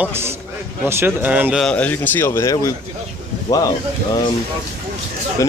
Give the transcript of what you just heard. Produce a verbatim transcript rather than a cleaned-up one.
Masjid, and uh, as you can see over here, we wow. Um, the